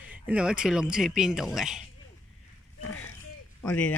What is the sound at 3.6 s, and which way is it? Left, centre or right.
Speech, centre.